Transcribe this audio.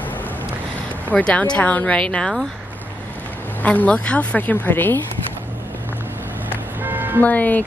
We're downtown right now. And look how freaking pretty. Like,